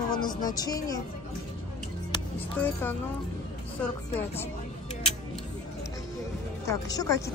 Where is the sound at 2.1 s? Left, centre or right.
Centre.